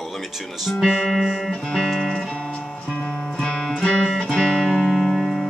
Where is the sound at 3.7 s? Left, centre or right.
Centre.